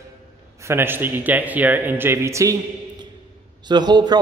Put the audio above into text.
finish that you get here in JVT. So the whole